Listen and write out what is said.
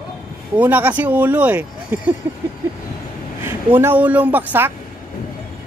Una kasi ulo eh. Una ulo ang baksak.